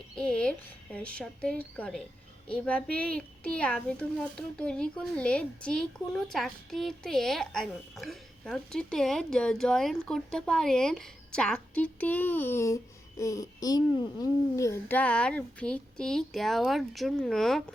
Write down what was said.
এর সতেজ করে। এভাবে একটি আবেদনপত্র তৈরি করলে যে কোনো চাকরিতে জয়েন করতে পারেন। চাকরিতে ইন্টার ভিত্তিক দেওয়ার জন্য।